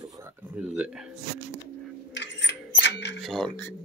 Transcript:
水で。さあ、